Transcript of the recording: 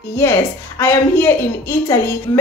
Yes, I am here in Italy.